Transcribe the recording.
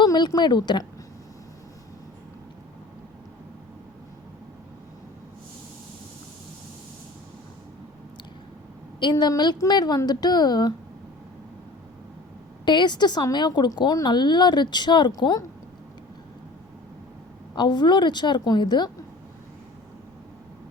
Milk mat ஊற்றுறேன். இந்த milk mat வந்துட்டு டேஸ்ட்டு செம்மையாக கொடுக்கும், நல்லா ரிச்சாக இருக்கும், அவ்வளோ ரிச்சாக இருக்கும் இது.